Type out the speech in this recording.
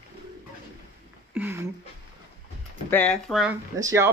Bathroom. That's y'all.